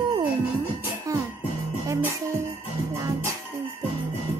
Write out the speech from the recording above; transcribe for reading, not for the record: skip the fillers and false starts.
Emไม่ใช่ร้าน